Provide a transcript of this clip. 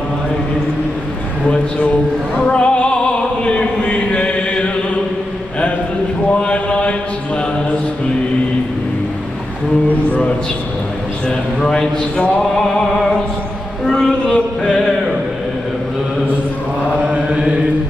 What so proudly we hailed at the twilight's last gleaming, whose broad stripes and bright stars through the perilous fight.